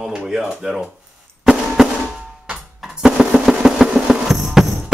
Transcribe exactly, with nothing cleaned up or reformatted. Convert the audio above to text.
All the way up, that'll.